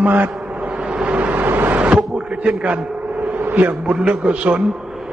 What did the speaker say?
มาท ผู้พูดก็เช่นกัน เรื่องบุญเรื่องกุศล